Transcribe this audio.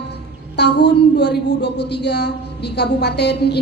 Tahun 2023 di Kabupaten.